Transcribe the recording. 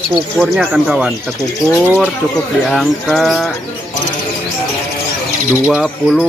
Kukurnya kan kawan, tekukur cukup di angka 20.